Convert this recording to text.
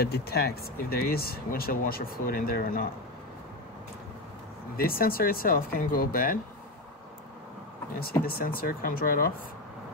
That detects if there is windshield washer fluid in there or not. This sensor itself can go bad. You see the sensor comes right off.